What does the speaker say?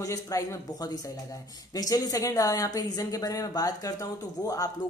मुझे इस प्राइस में बहुत ही सही लगा है। चलिए सेकंड यहाँ पे रीजन के बारे में मैं बात करता हूँ तो वो आप लोग।